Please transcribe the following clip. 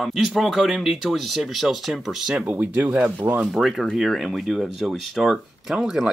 Use promo code MDTOYS to save yourselves 10%, but we do have Bron Breakker here, and we do have Zoey Stark. Kind of looking like